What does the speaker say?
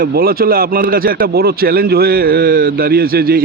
বলা চলে আপনার কাছে একটা বড় চ্যালেঞ্জ হয়ে দাঁড়িয়েছে যে।